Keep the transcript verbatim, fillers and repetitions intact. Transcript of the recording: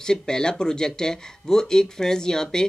सबसे पहला प्रोजेक्ट है वो एक फ्रेंड्स यहाँ पे।